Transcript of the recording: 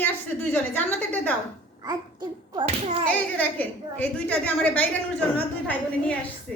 আসছে দুইজনে, জান্নাতেরটা দাও। এই যে দেখেন, এই দুইটা দিয়ে আমার বাইরানোর জন্য দুই ভাই বোনে নিয়ে আসছে।